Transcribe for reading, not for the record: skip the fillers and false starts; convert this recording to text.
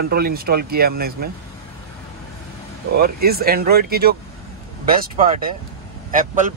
Control install किया हमने इसमें। और इस एंड्रॉयड की जो बेस्ट पार्ट है, एप्पल।